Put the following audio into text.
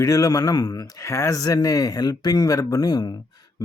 వీడియోలో మనం హ్యాజ్ అనే హెల్పింగ్ వెర్బ్ని.